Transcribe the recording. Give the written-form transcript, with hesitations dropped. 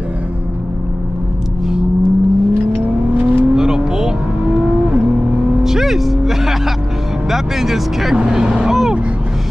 Little pull. Jeez, that thing just kicked me. Oh.